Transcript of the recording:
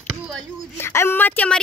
Ajmo Matija.